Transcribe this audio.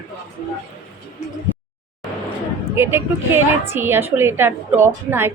এটা একটু খেয়ে নিচ্ছি, আসলে এটা টক না।